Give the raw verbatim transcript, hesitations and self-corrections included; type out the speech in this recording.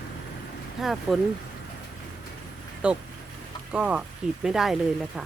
ถ้าฝน ตก ก็กรีดไม่ได้เลยแหละค่ะ